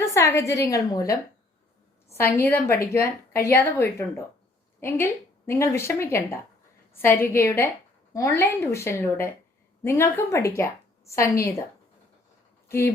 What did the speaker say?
സാഹചര്യങ്ങൾ മൂലം സംഗീതം പഠിക്കുവാൻ കഴിയാതെ പോയിട്ടുണ്ടോ? എങ്കിൽ നിങ്ങൾ വിഷമിക്കണ്ട. സരിഗയുടെ ഓൺലൈൻ ട്യൂഷനിലൂടെ നിങ്ങൾക്കും പഠിക്കാം സംഗീതം.